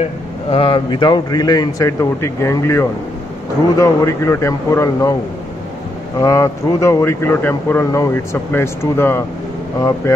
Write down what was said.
Without relay inside the otic ganglion, through the auriculotemporal nerve, it supplies to the